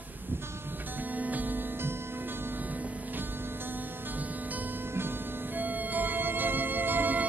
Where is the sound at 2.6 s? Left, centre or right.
Right.